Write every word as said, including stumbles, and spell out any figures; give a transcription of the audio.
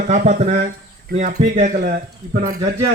காப்பாத்தினேன், நீ அப்பயும் கேட்கல. இப்போ நான் ஜட்ஜா.